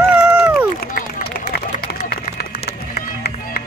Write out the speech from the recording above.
Woo!